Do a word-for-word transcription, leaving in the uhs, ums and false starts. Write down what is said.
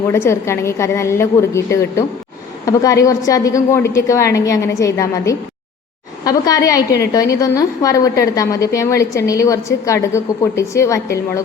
കൂടെ ചേർക്കുകയാണെങ്കിൽ കറി നല്ല കുറുകിയിട്ട് കിട്ടും. അപ്പോൾ കറി കുറച്ചധികം ക്വാണ്ടിറ്റി ഒക്കെ വേണമെങ്കിൽ അങ്ങനെ ചെയ്താൽ മതി. അപ്പോൾ കറി ആയിട്ടുണ്ട് കേട്ടോ. ഇനി ഇതൊന്ന് വറവിട്ടെടുത്താൽ മതി. അപ്പോൾ ഞാൻ വെളിച്ചെണ്ണയിൽ കുറച്ച് കടുകൊക്കെ പൊട്ടിച്ച് വറ്റൽമുളക്.